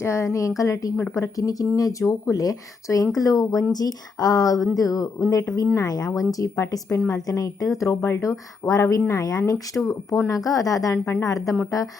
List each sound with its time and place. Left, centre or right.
0.0 s speech: left
10.9 s speech: left
11.2 s speech: left